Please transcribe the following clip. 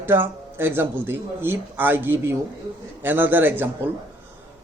একটা example দিই। If I give you another example.